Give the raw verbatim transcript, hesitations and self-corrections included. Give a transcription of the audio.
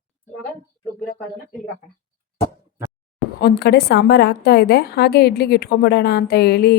ಇವಾಗ ರುಬ್ಬಿರೋ ಖಾರನ ಇಲ್ಲಿಗೆ ಹಾಕೋಣ. ಒಂದು ಕಡೆ ಸಾಂಬಾರು ಆಗ್ತಾ ಇದೆ, ಹಾಗೆ ಇಡ್ಲಿಗೆ ಇಟ್ಕೊಂಬಿಡೋಣ ಅಂತ ಹೇಳಿ.